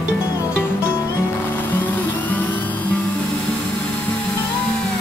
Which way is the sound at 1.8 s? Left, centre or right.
Left.